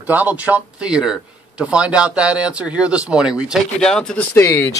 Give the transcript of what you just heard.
Donald Trump Theater to find out that answer here this morning. We take you down to the stage.